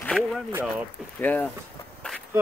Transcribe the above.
All around the yard. Yeah.